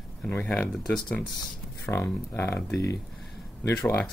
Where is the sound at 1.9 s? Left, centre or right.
Left.